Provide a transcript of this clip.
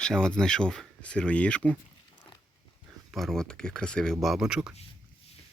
Ще от знайшов сироїжку. Пару от таких красивих бабочок.